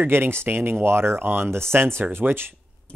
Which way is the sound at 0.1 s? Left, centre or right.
Right.